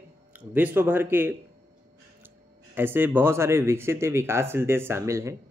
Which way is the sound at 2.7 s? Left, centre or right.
Centre.